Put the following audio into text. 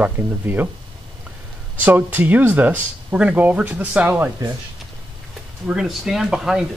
Obstructing the view. So to use this, we're going to go over to the satellite dish. We're going to stand behind it.